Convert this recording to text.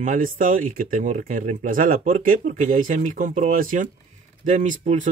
Mal estado y que tengo que reemplazarla. ¿Por qué? Porque ya hice mi comprobación de mis pulsos.